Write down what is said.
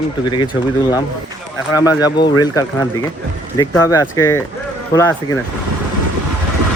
টুকিটাকি ছবি তুললাম। এখন আমরা যাব রেল কারখানার দিকে, দেখতে হবে আজকে খোলা আছে কিনা।